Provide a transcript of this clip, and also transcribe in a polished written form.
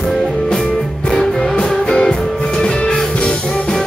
(no speech)